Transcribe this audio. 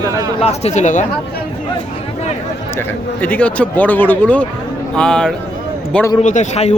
একদম লাস্টে চলে যান। দেখেন এদিকে হচ্ছে বড় গরুগুলো, আর বড় গরু বলতে শাহি।